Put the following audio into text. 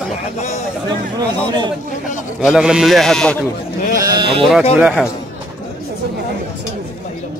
الأغلب مليحة تبارك الله، عبورات ملاحة.